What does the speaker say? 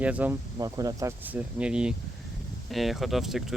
Jedzą, bo akurat tacy mieli hodowcy, którzy